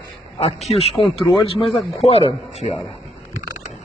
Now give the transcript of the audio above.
Aqui os controles, mas agora, fera,